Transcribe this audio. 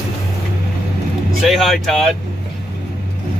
Say hi, Todd.